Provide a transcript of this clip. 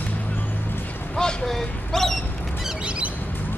Okay, up.